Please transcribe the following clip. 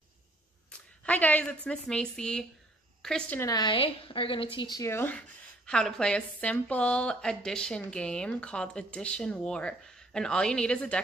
Hi guys, it's Miss Macy. Christian and I are going to teach you how to play a simple addition game called Addition War. And all you need is a deck.